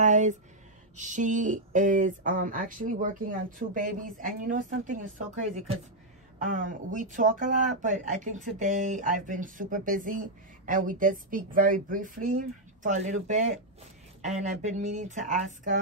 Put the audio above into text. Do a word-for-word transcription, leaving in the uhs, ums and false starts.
Guys, she is um actually working on two babies, and you know something is so crazy because um we talk a lot, but I think today I've been super busy and we did speak very briefly for a little bit, and I've been meaning to ask her.